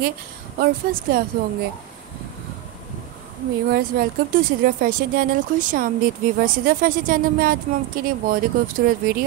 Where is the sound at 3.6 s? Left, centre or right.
Right.